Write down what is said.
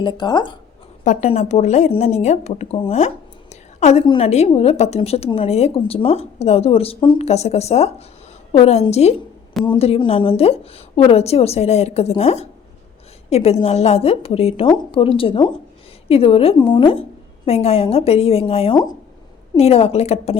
ஏலக்காய், பட்டை நான் போடலை, இருந்தால் நீங்கள் போட்டுக்கோங்க. அதுக்கு முன்னாடி ஒரு 10 நிமிஷத்துக்கு முன்னாடியே கொஞ்சமாக, அதாவது ஒரு ஸ்பூன் கசகசா, ஒரு 5 முந்திரியும் நான் வந்து ஊற வச்சு ஒரு சைடாக இருக்குதுங்க. இப்போ இது நல்லா அது பொரியட்டும். பொரிஞ்சதும் இது ஒரு 3 வெங்காயங்க, பெரிய வெங்காயம் நீல வாக்கில் கட் பண்ணி.